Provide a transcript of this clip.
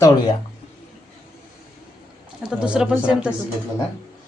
तळूया. आता दुसरं पण सेम तसं. घेतलेलं आहे.